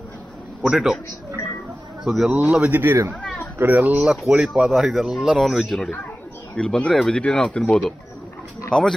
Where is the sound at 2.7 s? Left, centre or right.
Right.